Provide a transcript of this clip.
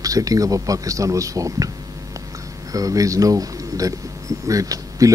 Setting up of Pakistan was formed. We know that pillar.